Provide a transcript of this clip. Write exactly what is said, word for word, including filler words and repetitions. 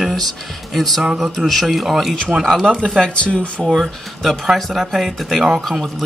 And so I'll go through and show you all each one. I love the fact too, for the price that I paid, that they all come with